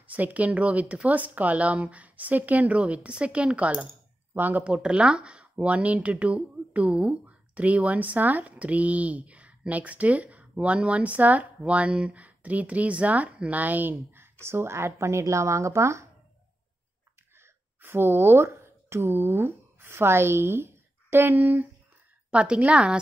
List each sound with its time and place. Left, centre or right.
0.0 s speech: right
4.8 s speech: right
14.4 s speech: right
17.4 s a woman's voice: right
22.3 s speech: right